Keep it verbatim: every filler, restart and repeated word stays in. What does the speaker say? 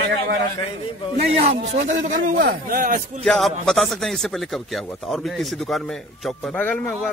नहीं, यहाँ सोनता की दुकान में हुआ है। क्या आप बता सकते हैं इससे पहले कब क्या हुआ था और भी किसी दुकान में चौक पर? बगल में हुआ।